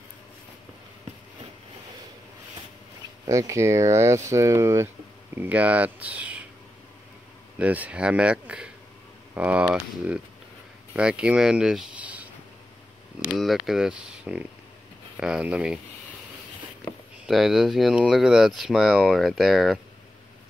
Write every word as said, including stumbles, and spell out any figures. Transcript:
Okay, I also got this hammock. Uh, vacuum and just look at this. Uh, let me. I just look at that smile right there.